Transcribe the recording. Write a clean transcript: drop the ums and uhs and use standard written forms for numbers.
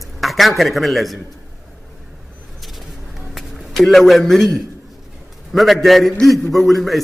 Axkaam kale kama laasimto, ilaa waa maniyi, maba gaarin dhiigba weli ma.